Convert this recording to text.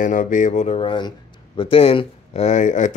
And I'll be able to run. But then I